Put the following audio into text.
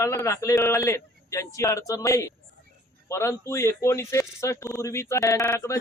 दाखले मिळाले त्यांची अडचण नाही, परंतु 1961 पूर्वीचा ज्यांच्याकडे.